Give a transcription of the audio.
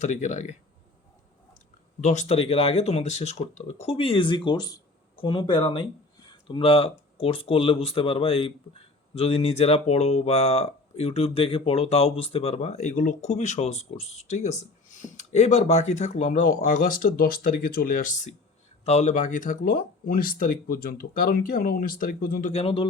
তারিখের আগে, 10 তারিখের আগে তোমাদের শেষ করতে হবে। খুবই ইজি কোর্স, কোনো প্যারা নেই। তোমরা কোর্স করলে বুঝতে পারবা, এই যদি নিজেরা পড়ো বা ইউটিউব দেখে পড়ো তাও বুঝতে পারবা, এগুলো খুবই সহজ কোর্স, ঠিক আছে। এবার বাকি থাকলো, আমরা আগস্টের 10 তারিখে চলে আসছি, তাহলে বাকি থাকলো 19 তারিখ পর্যন্ত। কারণ কি, আমরা 19 তারিখ পর্যন্ত কেন ধরলাম?